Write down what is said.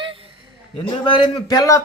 ఎందుకు బయలుదేరింది? పిల్ల.